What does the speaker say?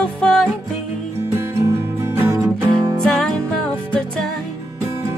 Find me time after time.